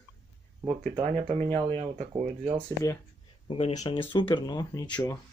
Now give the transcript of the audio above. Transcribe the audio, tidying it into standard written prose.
Блок питания поменял я, вот такой вот взял себе. Ну, конечно, не супер, но ничего.